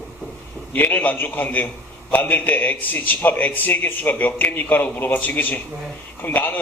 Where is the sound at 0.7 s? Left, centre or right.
Left.